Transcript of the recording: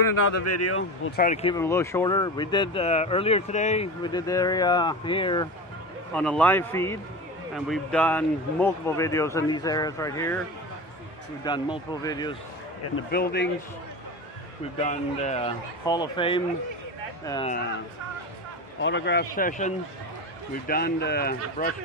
Another video. We'll try to keep it a little shorter. We did earlier today, we did the area here on a live feed, and we've done multiple videos in these areas right here. We've done multiple videos in the buildings. We've done the Hall of Fame autograph session. We've done the brush.